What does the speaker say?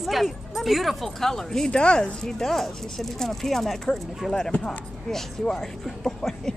He's got beautiful colors. He does, he does. He said he's going to pee on that curtain if you let him, huh? Yes, you are. Good boy.